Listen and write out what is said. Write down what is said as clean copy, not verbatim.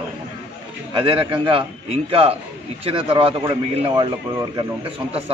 ఉన్నాం. అదే రకంగా ఇంకా ఇచ్చిన తర్వాత కూడా మిగిలిన వాళ్ళకు ఎవరికైనా ఉంటే సొంత.